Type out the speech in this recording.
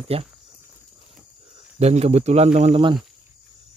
Ya. Dan kebetulan teman-teman,